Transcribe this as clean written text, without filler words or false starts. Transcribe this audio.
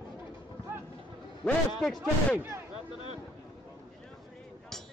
Last exchange.